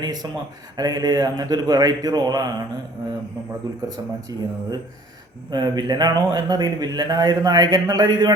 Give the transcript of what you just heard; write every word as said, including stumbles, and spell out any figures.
Villainism അല്ലെങ്കിൽ അങ്ങനത്തെ ഒരു വെറൈറ്റി റോളാണ് നമ്മുടെ ദുൽഖർ സൽമാൻ ചെയ്യുന്നത്. വില്ലനാണോ എന്നറിയില്ല, വില്ലനായൊരു നായകൻ എന്നുള്ള രീതി.